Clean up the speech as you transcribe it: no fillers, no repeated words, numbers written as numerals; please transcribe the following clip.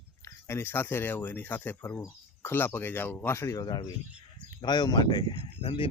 એની સાથે રહેવું, એની સાથે ફરવું, ખુલ્લા પગે જવું, વાંસળી વગાડવી, ગાયો માટે, નંદી.